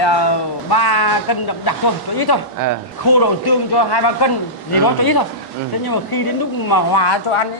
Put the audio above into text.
3 cân đậm đặc thôi, cho ít thôi. Khô đậu tương cho 2-3 cân gì đó cho ít thôi. Thế nhưng mà khi đến lúc mà hòa cho ăn ấy,